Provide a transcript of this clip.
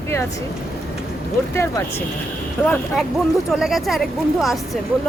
আছি, ধরতে আর পারছি না। তোমার এক বন্ধু চলে গেছে, আরেক বন্ধু আসছে, বললো।